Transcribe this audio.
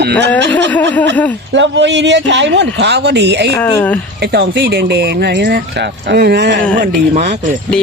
แล้วพออีเนี่ยใช้ม้วนขาวก็ดีไอ้ เออ ไอ้ตองซี่แดงๆอะไรนะ ครับครับ เออนั่นน่ะม้วนดีมากเลย ดี